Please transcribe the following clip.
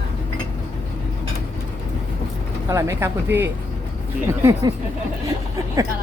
อร่อยไหมครับคุณพี่ ดีครับ